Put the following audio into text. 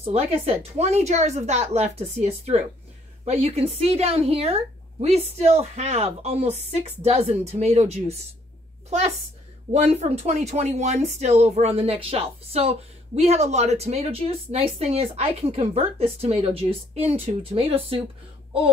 So like I said, 20 jars of that left to see us through. But you can see down here, we still have almost 6 dozen tomato juice, plus one from 2021 still over on the next shelf. So we have a lot of tomato juice. Nice thing is I can convert this tomato juice into tomato soup.